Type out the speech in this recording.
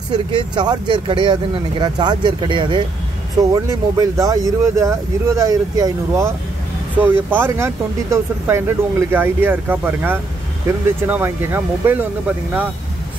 இருக்குது. சார்ஜர் கிடையாதுன்னு நினைக்கிறேன், சார்ஜர் கிடையாது. So only mobile தான். 20,500 ரூவா. ஸோ பாருங்கள், 20,500. உங்களுக்கு ஐடியா இருக்கா பாருங்கள், இருந்துச்சுன்னா வாங்கிக்கோங்க. மொபைல் வந்து பார்த்தீங்கன்னா.